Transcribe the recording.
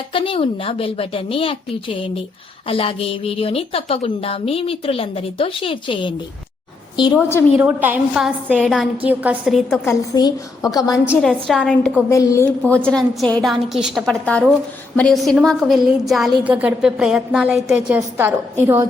పక్కనే ఉన్న బెల్ బటన్ని యాక్టివ్ చేయండి. అలాగే ఈ వీడియోని తప్పకుండా మీ మిత్రులందరితో షేర్ చేయండి. ఈరోజు మీరు టైం పాస్ చేయడానికి ఒక స్త్రీతో కలిసి ఒక మంచి రెస్టారెంట్కు వెళ్ళి భోజనం చేయడానికి ఇష్టపడతారు. మరియు సినిమాకు వెళ్ళి జాలీగా గడిపే ప్రయత్నాలు అయితే చేస్తారు. ఈరోజు.